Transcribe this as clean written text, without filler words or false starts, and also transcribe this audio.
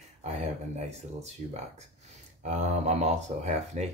I have a nice little shoebox. I'm also half naked.